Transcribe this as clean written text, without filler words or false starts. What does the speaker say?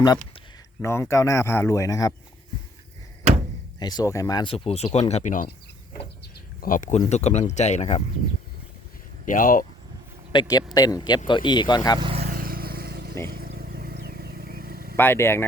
ำหรับ น้องก้าวหน้าพารวยนะครับ ให้โซไขมานสุภูสุคนครับพี่น้อง ขอบคุณทุกกำลังใจนะครับ เดี๋ยว ไปเก็บเต็นท์เก็บเก้าอี้ก่อนครับ นี่ ป้ายแดงนะ